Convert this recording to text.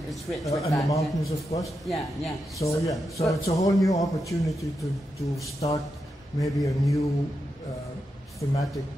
It's rich with And the mountains, of course. Yeah. So it's a whole new opportunity to start maybe a new thematic.